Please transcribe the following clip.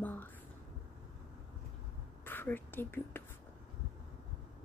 Moth. Pretty beautiful.